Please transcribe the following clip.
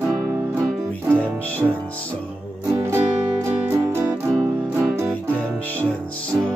Redemption song. Redemption song.